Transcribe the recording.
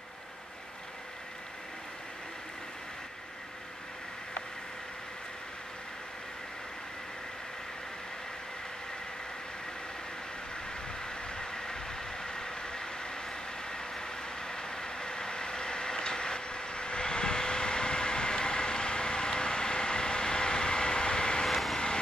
(no speech)